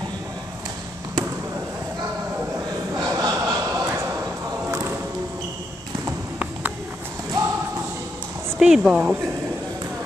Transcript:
Speedball.